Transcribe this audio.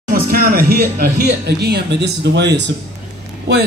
Was kind of a hit again, but this is the way it's.